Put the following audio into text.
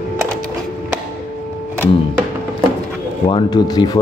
1 2 3 4।